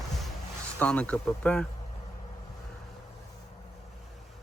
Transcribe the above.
Стан КПП.